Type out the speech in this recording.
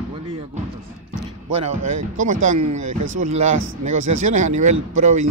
Buen día, ¿cómo estás? Bueno, ¿cómo están, Jesús, las negociaciones a nivel provincial?